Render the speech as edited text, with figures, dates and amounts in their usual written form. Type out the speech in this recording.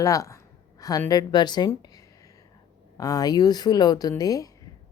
100% useful అవుతుంది.